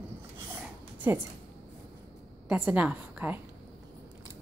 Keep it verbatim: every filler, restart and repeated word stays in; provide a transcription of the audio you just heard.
Sit. That's enough, okay?